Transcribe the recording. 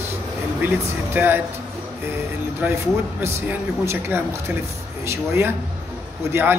ال pellets بتاعت ال dry food، بس يعني بيكون شكلها مختلف شوية، ودي عالية.